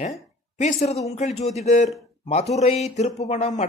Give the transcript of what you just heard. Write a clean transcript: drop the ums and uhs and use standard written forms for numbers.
பேசுறது உங்கள் ஜோதிடர், மதுரை திருப்புவனம்.